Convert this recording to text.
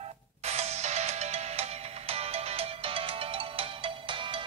(no speech)